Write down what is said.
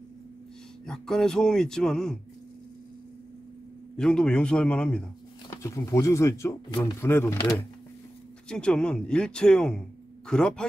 약간의 소음이 있지만은 이 정도면 용서할 만합니다. 제품 보증서 있죠? 이건 분해도인데 특징점은 일체형 그라파이트.